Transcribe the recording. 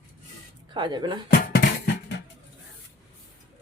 খাওয়া যাবে না।